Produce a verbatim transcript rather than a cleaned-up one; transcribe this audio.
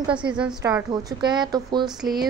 का season start हो चुका है, तो फुल स्लीव।